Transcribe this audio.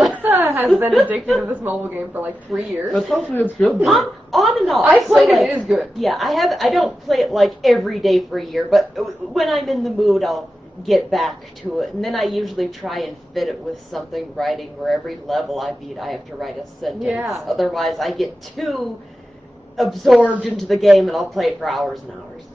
Has been addicted to this mobile game for like 3 years. That tells me it's good. On and off. I played it, it is good. Yeah, I don't play it like every day for a year, but when I'm in the mood, I'll get back to it. And then I usually try and fit it with something writing where every level I beat, I have to write a sentence. Yeah. Otherwise, I get too absorbed into the game and I'll play it for hours and hours.